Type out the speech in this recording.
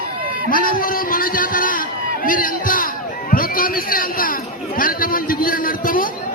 మన ఊరు మన జాతర మీరు ఎంత ప్రోత్సహిస్తే అంత కార్యక్రమాన్ని దిగ్విజయం నడుస్తాము.